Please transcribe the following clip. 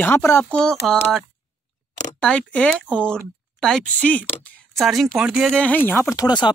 यहाँ पर आपको टाइप ए और type C charging point दिए गए हैं। यहाँ पर थोड़ा सा।